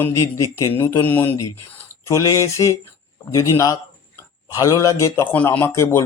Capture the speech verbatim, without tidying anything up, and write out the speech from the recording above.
মন্দির দেখতে, নূতন মন্দির। চলে এসে যদি না ভালো লাগে তখন আমাকে বল।